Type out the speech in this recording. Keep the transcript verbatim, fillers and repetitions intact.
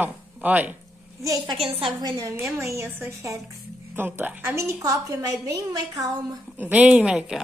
Olha. Gente, pra quem não sabe, o Renan é minha mãe, eu sou Xerox. Então tá. A mini cópia, mas bem mais calma. Bem mais calma.